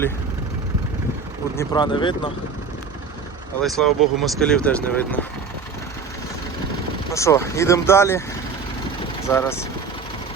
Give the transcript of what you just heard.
У Дніпра не видно, але, слава Богу, москалів теж не видно. Ну що, їдемо далі. Зараз.